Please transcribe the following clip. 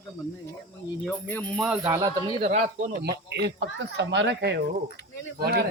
म्हणणं आहे, मग हे महल झाला तर मग इथं राहत कोण होतं? मग हे फक्त स्मारक आहे हो. बॉडी.